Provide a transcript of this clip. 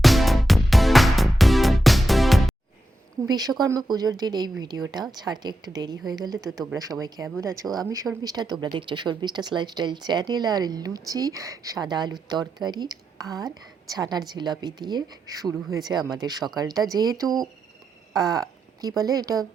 বিশ্বকর্মা পুজোর দিন এই ভিডিওটা ছাড়তে একটু দেরি হয়ে গেল। তো তোমরা সবাই কেমন আছো? আমি শর্মিষ্ঠা, তোমরা দেখছো শর্মিষ্ঠাস লাইফস্টাইল চ্যানেল। আর লুচি, সাদা আলুর তরকারি আর ছানার জিলাপি দিয়ে শুরু হয়েছে আমাদের সকালটা। যেহেতু কী বলে এটা,